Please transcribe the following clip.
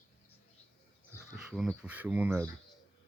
Так що вони по всьому небі.